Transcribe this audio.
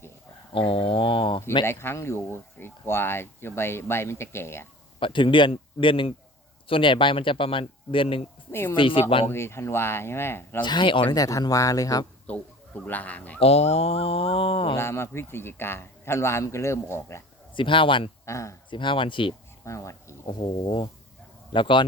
อ๋อ ฉีด ไม่ หลายครั้งอยู่กว่าจะใบมันจะแก่อะ ถึงเดือนหนึ่งส่วนใหญ่ใบมันจะประมาณเดือนหนึ่ง นี่มัน 40 วัน มาออกในธันวาใช่ไหมเรา ใช่ออกตั้งแต่ธันวาเลยครับ ตุลาไง อ๋อ ตุลามาพฤศจิกาธันวามันก็เริ่มออกแล้ว 15 วัน อ่า 15 วันฉีด 5 วันฉีด โอ้โห แล้วก็